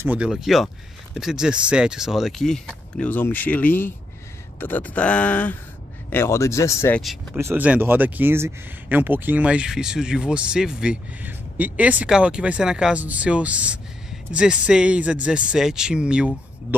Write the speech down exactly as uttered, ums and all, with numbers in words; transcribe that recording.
Esse modelo aqui, ó, deve ser dezessete essa roda aqui, pneuzão Michelin, tá, tá, tá, tá. É, roda dezessete, por isso eu tô dizendo, roda quinze é um pouquinho mais difícil de você ver. E esse carro aqui vai ser na casa dos seus dezesseis a dezessete mil.